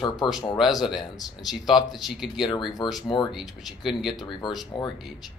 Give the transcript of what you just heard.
Her personal residence, and she thought that she could get a reverse mortgage, but she couldn't get the reverse mortgage.